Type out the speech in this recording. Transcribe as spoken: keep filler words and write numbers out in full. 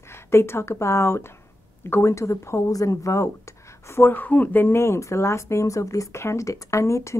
They talk about going to the polls and vote. For whom? The names, the last names of these candidates. I need to